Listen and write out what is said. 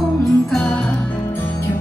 Conta.